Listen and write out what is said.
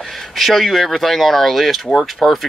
Show you everything on our list works perfect.